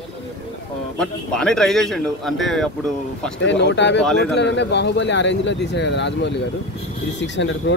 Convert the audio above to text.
But బాగానే try చేసిండు. అంటే అప్పుడు ఫస్ట్ 150 కోట్లు అంటే బాహుబలి ఆ రేంజ్ లో తీసాడు కదా రాజమౌళి గారు. ఇది 600 crores.